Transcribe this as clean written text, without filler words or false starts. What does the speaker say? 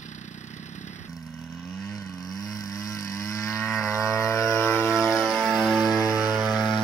(no speech)